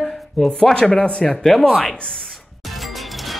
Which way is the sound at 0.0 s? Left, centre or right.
Centre.